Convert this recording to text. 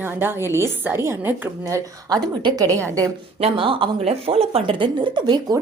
அந்த அயலி சரியான கிரிமினல், அது மட்டும் கிடையாது, நம்ம அவங்கள ஃபாலோ பண்றதை நிறுத்தவே கூட.